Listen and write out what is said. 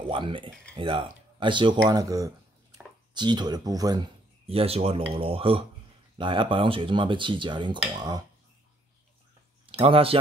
完美，你知道？爱小可那个鸡腿的部分，伊爱小可卤卤好。来，啊，白龙雪这马欲试食，恁看啊。然后它下。